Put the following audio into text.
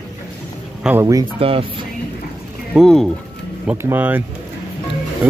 Halloween stuff. Ooh, Pokemon.